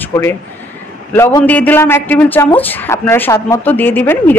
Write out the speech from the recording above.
করে। লবণ দিয়ে দিলাম 1 টেবিল চামচ, আপনারা স্বাদ মতো দিয়ে দিবেন।